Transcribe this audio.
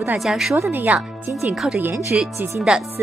大家说的那样，仅仅靠着颜值挤进的。